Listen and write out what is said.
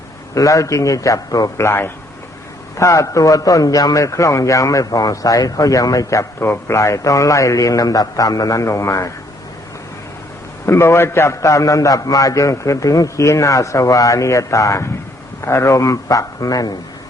แล้วจึงจะจับตัวปลาย ถ้าตัวต้นยังไม่คล่องยังไม่ผ่องใสเขายังไม่จับตัวปลายต้องไล่เรียงลำดับตามนั้นลงมา มันบอกว่าจับตามลำดับมาจนถึงขีณาสวานิยตา อารมณ์ปักแน่น